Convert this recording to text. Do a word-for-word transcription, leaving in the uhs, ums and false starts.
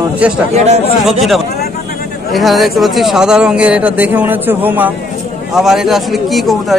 চেষ্টা করি। সবজিটা এখানে দেখতে পাচ্ছি সাদা রঙের, এটা দেখে মনে হচ্ছে হোমা। আবার এটা আসলে কি কবুতর?